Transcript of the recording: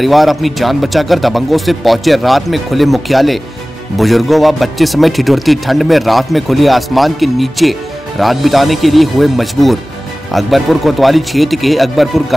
परिवार अपनी जान बचाकर दबंगों से पहुंचे रात में खुले मुख्यालय। बुजुर्गों व बच्चे समेत ठिठुरती ठंड में रात में खुले आसमान के नीचे रात बिताने के लिए हुए मजबूर। अकबरपुर कोतवाली क्षेत्र के अकबरपुर।